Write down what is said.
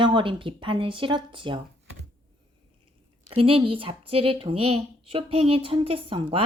어린 비판을 실었지요. 그는 이 잡지를 통해 쇼팽의 천재성과